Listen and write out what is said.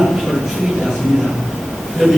표를 죽이지 않습니다. 그런데